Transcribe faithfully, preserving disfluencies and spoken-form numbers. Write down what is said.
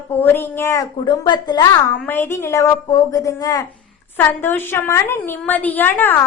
போறீங்க. குடும்பத்துல அமைதி நிலவ போகுதுங்க. சந்தோஷமான நிம்மதியான.